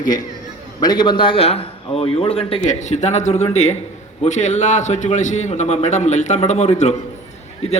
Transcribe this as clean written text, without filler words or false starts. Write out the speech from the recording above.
ಬೆಳಗ್ಗೆ ಬಂದಾಗ 7 ಗಂಟೆಗೆ ಸಿದ್ಧಾನಂದ ದುರದುಂಡಿ ಬಹುಶಃ ಎಲ್ಲ ಸ್ವಚ್ಛಗೊಳಿಸಿ ನಮ್ಮ ಮೇಡಮ್ ಲಲಿತಾ ಮೇಡಮ್ ಅವರು ಇದ್ದರು. ಇದೆಲ್ಲ.